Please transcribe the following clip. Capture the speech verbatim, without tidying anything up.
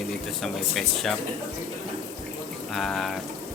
Dito sa may pet shop. At